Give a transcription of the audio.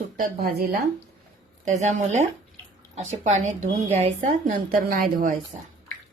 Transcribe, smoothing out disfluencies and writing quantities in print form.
सुटतात भाजीला, त्याच्यामुळे असे पाणी धुवून घ्यायचा, नंतर नाही धुवायचा.